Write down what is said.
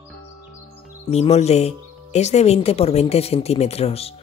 Mi molde es de 20 por 20 centímetros.